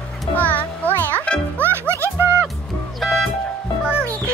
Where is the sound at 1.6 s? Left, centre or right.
Right.